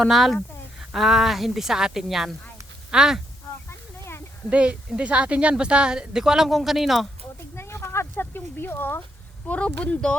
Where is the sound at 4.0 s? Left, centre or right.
Left.